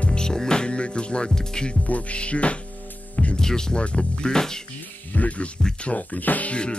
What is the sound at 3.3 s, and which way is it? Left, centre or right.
Speech, centre.